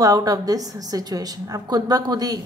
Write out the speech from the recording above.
Out of this situation. आप खुद ब खुद ही।